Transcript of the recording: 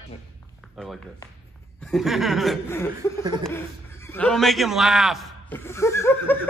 I like this. That'll make him laugh.